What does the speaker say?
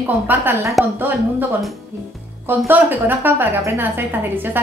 Compártanla con todo el mundo, con todos los que conozcan para que aprendan a hacer estas deliciosas